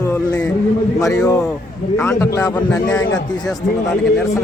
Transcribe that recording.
మరియు కాంట్రాక్ట్ లేబర్ని అన్యాయంగా తీసేస్తున్న దానికి నిరసన.